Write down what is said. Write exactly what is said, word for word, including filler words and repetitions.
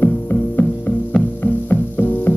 (no speech)